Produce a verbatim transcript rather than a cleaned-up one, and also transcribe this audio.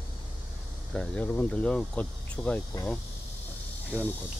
자, 여러분들, 여기 고추가 있고, 이거는 고추.